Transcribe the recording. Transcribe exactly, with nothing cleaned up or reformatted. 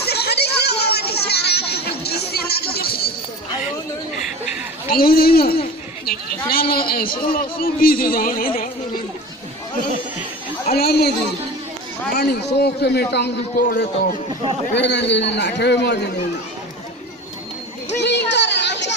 Alamu di. Ani so ke me tang di ko le to. Bengan di na the ma di na.